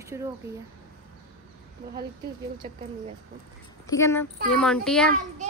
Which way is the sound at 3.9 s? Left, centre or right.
Centre.